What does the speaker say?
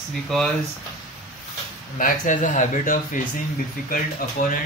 Because Max has a habit of facing difficult opponents.